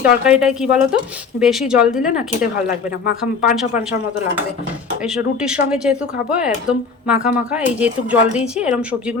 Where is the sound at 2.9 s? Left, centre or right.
Left.